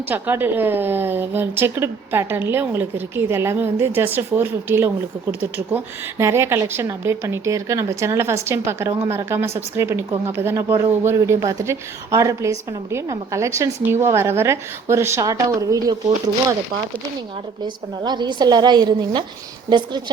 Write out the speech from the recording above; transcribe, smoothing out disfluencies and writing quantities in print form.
சக்காடு checked பேட்டர்ன்லேயே உங்களுக்கு இருக்குது. இது எல்லாமே வந்து ஜஸ்ட் 450யில் உங்களுக்கு கொடுத்துட்ருக்கோம். நிறைய கலெக்ஷன் அப்டேட் பண்ணிகிட்டே இருக்கேன். நம்ம சேனலை ஃபஸ்ட் டைம் பார்க்குறவங்க மறக்காமல் சப்ஸ்கிரைப் பண்ணிக்கோங்க. அப்போ தான் நான் போடுற ஒவ்வொரு வீடியோ பார்த்துட்டு ஆர்டர் ப்ளேஸ் பண்ண முடியும். நம்ம கலெக்ஷன்ஸ் நியூவாக வர வர ஒரு ஷார்ட்டாக ஒரு வீடியோ போட்டுருவோம். அதை பார்த்துட்டு நீங்கள் ஆர்டர் ப்ளேஸ் பண்ணலாம். ரீசெல்லராக இருந்தீங்கன்னா டிஸ்கிரிப்ஷன்.